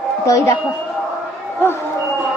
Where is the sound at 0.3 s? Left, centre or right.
Left.